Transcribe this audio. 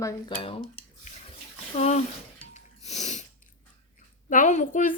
다니까요. 아, 나만 먹고 있어.